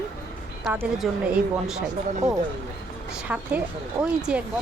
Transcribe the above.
তাদের জন্য এই বনসাই। ও সাথে ওই যে।